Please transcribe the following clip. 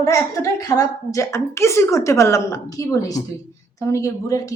এতটাই খারাপ যে আমি কিছুই করতে পারলাম না। কি বলিস তুই? তার মানে কি বুড়ার কি?